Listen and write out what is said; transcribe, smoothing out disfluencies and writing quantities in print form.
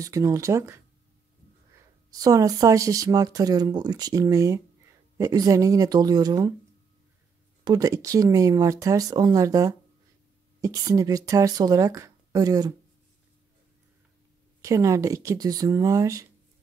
Düzgün olacak. Sonra sağ şişime aktarıyorum bu 3 ilmeği ve üzerine yine doluyorum. Burada 2 ilmeğim var ters. Onları da ikisini bir ters olarak örüyorum. Kenarda 2 düzüm var.